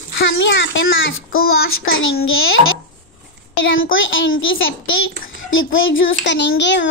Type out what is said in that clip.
हम यहाँ पे मास्क को वॉश करेंगे। फिर हम कोई antiseptic liquid use करेंगे।